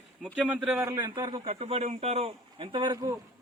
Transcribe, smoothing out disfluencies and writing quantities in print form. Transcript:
ముఖ్యమంత్రి వారు ఎంతవరకు కట్టుబడి ఉంటారో, ఎంతవరకు